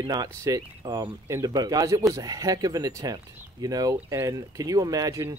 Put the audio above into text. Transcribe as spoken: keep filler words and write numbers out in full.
Not sit um, in the boat. Guys, it was a heck of an attempt, you know, and can you imagine?